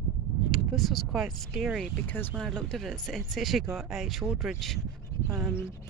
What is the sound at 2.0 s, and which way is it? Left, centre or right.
Speech, left.